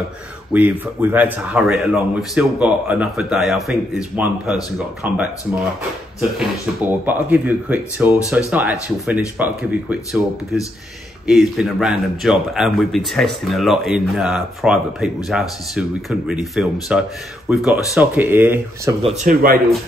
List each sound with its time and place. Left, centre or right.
0.5 s a man's voice: centre
6.3 s a man's voice: centre
19.0 s speech: right